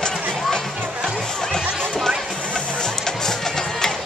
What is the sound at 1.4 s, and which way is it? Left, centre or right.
Music, centre.